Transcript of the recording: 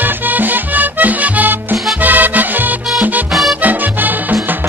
(no speech)